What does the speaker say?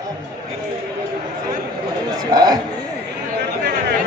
ఆ?